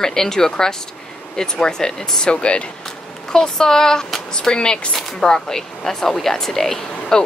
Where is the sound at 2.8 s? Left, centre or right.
Centre.